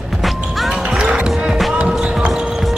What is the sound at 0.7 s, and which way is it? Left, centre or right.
Music, centre.